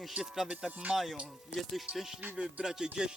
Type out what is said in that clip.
Niech się sprawy tak mają. Jesteś szczęśliwy, bracie, gdzieś.